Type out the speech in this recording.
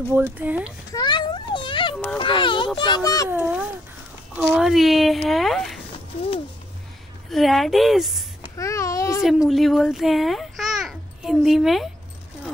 बोलते हैं। हमारा गाजर का प्लांट है। और ये है रेडिश, इसे मूली बोलते हैं हिंदी में।